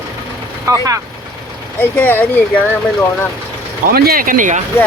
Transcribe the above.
เข้าข้าง ไอ้แค่ไอ้นี่อย่างเดียวยังไม่รวมนะ อ๋อ มันแยกกันอีกเหรอ แย